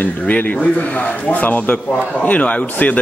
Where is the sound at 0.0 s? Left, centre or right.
Left.